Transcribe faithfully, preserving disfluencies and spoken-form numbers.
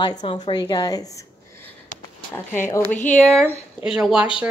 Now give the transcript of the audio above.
Lights on for you guys. Okay, over here is your washer.